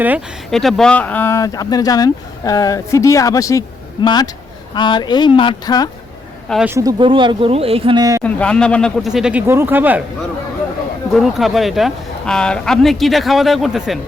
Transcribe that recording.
এটা আপনারা জানেন সিডিএ আবাসিক মাঠ। আর এই মাঠটা শুধু গরু আর গরু। এইখানে রান্না বান্না করতেছে। এটা কি গরু খাবার? গরুর খাবার এটা। আর আপনি কি দিয়ে খাওয়া দাওয়া করতেছেন?